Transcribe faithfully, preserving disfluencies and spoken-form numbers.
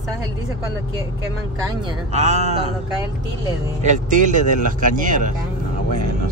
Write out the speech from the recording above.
Él dice cuando queman caña. Ah, cuando cae el tile de... El tile de las cañeras. De la caña. Ah, bueno.